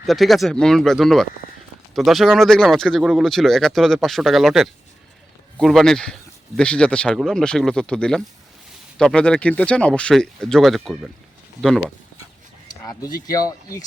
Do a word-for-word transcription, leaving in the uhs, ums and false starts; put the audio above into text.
তা ঠিক আছে মোমিন ভাই, ধন্যবাদ। তো দর্শক, আমরা দেখলাম আজকে যে গরুগুলো ছিল একাত্তর হাজার পাঁচশো টাকা লটের কুরবানির দেশি জাতের সারগুলো, আমরা সেগুলো তথ্য দিলাম। তো আপনারা যারা কিনতে চান অবশ্যই যোগাযোগ করবেন। ধন্যবাদ। আর যদি কেউ।